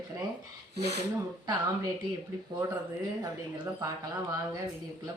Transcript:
இருக்கிறேன். இன்றைக்கி வந்து முட்டை ஆம்லேட்டு எப்படி போடுறது அப்படிங்கிறத பார்க்கலாம். வாங்க வீடியோக்குள்ளே.